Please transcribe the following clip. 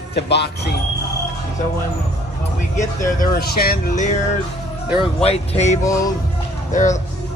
To boxing. So when we get there, there were chandeliers, there were white tables, there.